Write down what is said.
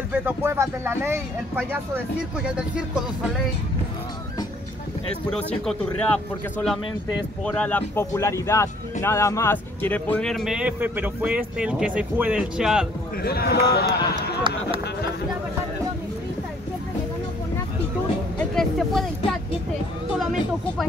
El Beto Cuevas de la ley, el payaso de circo y el del Cirque du Soleil. Es puro circo tu rap, porque solamente es por la popularidad, nada más. Quiere ponerme F, pero fue este el que se fue del chat. La verdad, yo mi freestyle siempre le gano con actitud. El que se fue del chat y este solamente ocupa.